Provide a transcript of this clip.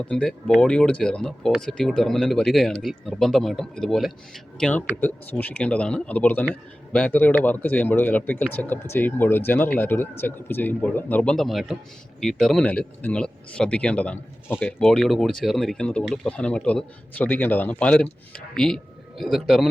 ബോഡിയോട് ചേർന്ന് positive terminal വരികയാണെങ്കിൽ നിർബന്ധമായിട്ടും ഇതുപോലെ ക്യാപ്പിട്ട് സൂക്ഷിക്കേണ്ടതാണ്. അതുപോലെ തന്നെ ബാറ്ററിയുടെ വർക്ക് ചെയ്യുമ്പോഴോ ഇലക്ട്രിക്കൽ ചെക്കപ്പ് ചെയ്യുമ്പോഴോ ജനറലായിട്ടൊരു ചെക്കപ്പ് ചെയ്യുമ്പോഴോ നിർബന്ധമായിട്ടും ഈ ടെർമിനൽ നിങ്ങൾ ശ്രദ്ധിക്കേണ്ടതാണ്. ഓക്കെ, ബോഡിയോട് കൂടി ചേർന്നിരിക്കുന്നത് കൊണ്ട് പ്രധാനമായിട്ടും അത് ശ്രദ്ധിക്കേണ്ടതാണ്. പലരും ഈ ഇത് ടെർമിനൽ.